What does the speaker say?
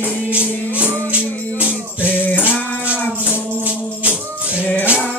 Te amo, te amo.